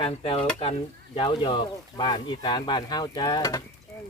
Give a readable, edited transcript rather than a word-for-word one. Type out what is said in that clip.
การแซวกันเย้าหยอกบ้านอีสานบ้านเฮาจ้า